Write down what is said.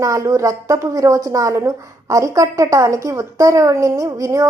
రక్తపు విరోచనాలను అరికట్టడానికి ఉత్తరేణిని.